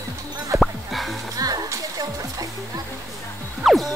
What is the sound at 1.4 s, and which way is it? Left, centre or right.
Music, right.